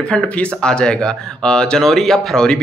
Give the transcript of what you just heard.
Refund fees आ जाएगा जनवरी या फरवरी।